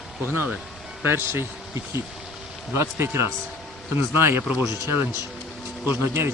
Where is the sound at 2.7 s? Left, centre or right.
Right.